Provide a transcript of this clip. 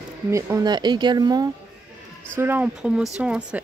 Mais on a également ceux-là en promotion, hein, c'est